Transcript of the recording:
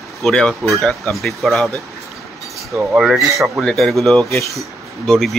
করে আবার পুরোটা কমপ্লিট করা হবে। তো অলরেডি সবগুলো লেটারগুলোকে দড়ি দিয়ে।